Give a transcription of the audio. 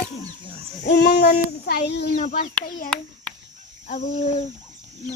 ઉમંગ અને સાહિલ નપાસ થઈ ગયા. હવે.